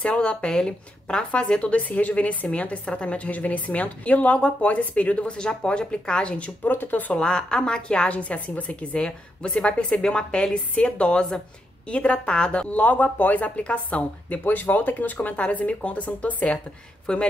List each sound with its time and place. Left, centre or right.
0.0 s a woman's voice: left
5.4 s speech: left
6.6 s speech: left
7.2 s speech: left
8.1 s a woman's voice: left
8.9 s speech: left
12.7 s a woman's voice: left
14.4 s speech: left
17.0 s speech: left